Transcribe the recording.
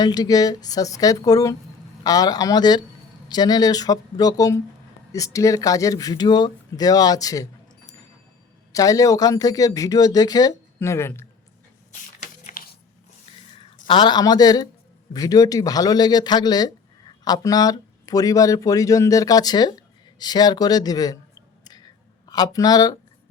চ্যানেলটিকে সাবস্ক্রাইব করুন। আর আমাদের চ্যানেলের সব রকম স্টিলের কাজের ভিডিও দেওয়া আছে, চাইলে ওখান থেকে ভিডিও দেখে নেবেন। আর আমাদের ভিডিওটি ভালো লেগে থাকলে আপনার পরিবারের পরিজনদের কাছে শেয়ার করে দিবেন। আপনার।